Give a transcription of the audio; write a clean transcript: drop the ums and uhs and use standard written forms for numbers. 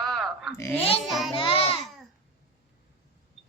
Nih, sada.